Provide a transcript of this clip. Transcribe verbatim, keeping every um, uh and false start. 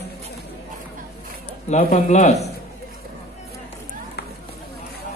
Delapan belas.